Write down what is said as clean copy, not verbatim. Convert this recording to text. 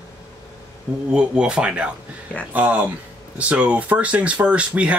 We'll find out. Yes. So first things first, we have